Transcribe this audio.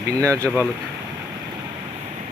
Binlerce balık.